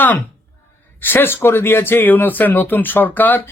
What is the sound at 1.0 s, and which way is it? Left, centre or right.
Speech, left.